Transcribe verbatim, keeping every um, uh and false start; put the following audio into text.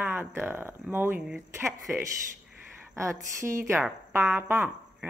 大的猫鱼 catfish，呃，七点八磅。